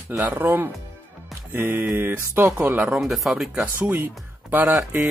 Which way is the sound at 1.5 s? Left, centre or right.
Right.